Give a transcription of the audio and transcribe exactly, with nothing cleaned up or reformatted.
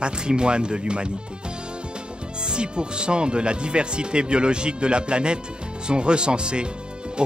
Patrimoine de l'humanité. six pour cent de la diversité biologique de la planète sont recensés.